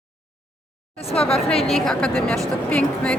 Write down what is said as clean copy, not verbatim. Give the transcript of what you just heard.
Czesława Frejlich, Akademia Sztuk Pięknych.